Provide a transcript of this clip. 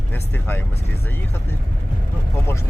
Не встигаємо скрізь заїхати. Ну, по можливості.